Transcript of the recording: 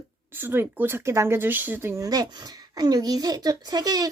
수도 있고 작게 남겨주실 수도 있는데 한 여기 세 개.